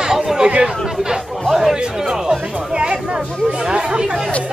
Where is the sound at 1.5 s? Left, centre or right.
Centre.